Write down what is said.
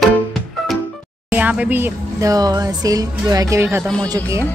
यहाँ पे भी सेल जो है कि अभी ख़त्म हो चुकी है।